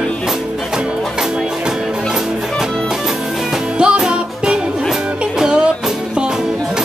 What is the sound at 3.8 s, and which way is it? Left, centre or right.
Music, centre.